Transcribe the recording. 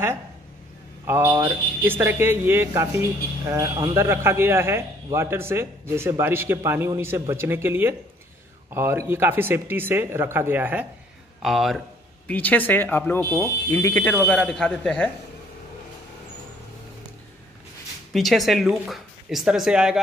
है। और इस तरह के ये काफ़ी अंदर रखा गया है वाटर से, जैसे बारिश के पानी उन्हीं से बचने के लिए, और ये काफ़ी सेफ्टी से रखा गया है। और पीछे से आप लोगों को इंडिकेटर वगैरह दिखा देते हैं। पीछे से लुक इस तरह से आएगा।